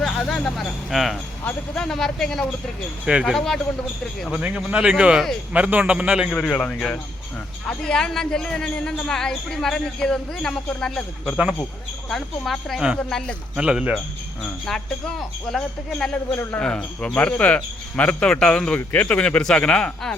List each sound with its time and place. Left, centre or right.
0.0 s speech: centre
4.3 s speech: centre
6.3 s speech: centre
13.6 s speech: centre
15.5 s speech: centre
16.3 s speech: left
16.6 s speech: centre